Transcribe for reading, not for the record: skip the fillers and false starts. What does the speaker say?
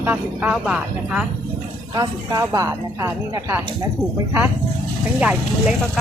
99 บาทนะคะ 99 บาทนะคะ นี่นะคะ เห็นไหมถูกไหมคะ ทั้งใหญ่ทั้งเล็กก็